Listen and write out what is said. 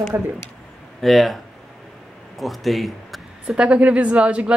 O cabelo. É. Cortei. Você tá com aquele visual de